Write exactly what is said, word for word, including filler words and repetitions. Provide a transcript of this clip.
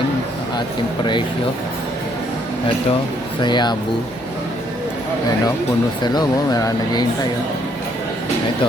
Ang ating presyo. Ito, sa Yabu. Ano, puno sa loob, oh, marami naghihintay. Oh. Ito.